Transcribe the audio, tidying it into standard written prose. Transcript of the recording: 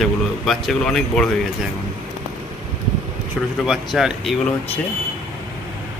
বাচ্চাগুলো অনেক বড় হয়ে গেছে এখন, ছোট ছোট বাচ্চা। আর এগুলো হচ্ছে।